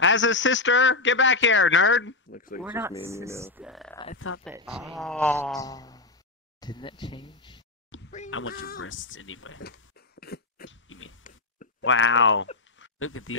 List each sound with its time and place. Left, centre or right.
0.0 s a man's voice: left
2.3 s speech: left
2.6 s speech: centre
4.3 s speech: left
4.6 s speech: centre
7.9 s quack: left
8.3 s speech: left
9.6 s a sound: left
10.2 s dog: left
11.8 s speech: left
12.7 s a sound: left